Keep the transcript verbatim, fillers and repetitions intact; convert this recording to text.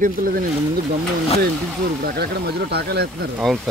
లేదండి. ఇంతకుముందు బొమ్మ ఉంటే వినిపించేవారు, ఇప్పుడు అక్కడక్కడ మధ్యలో టాకాలు వేస్తున్నారు. అవును సార్.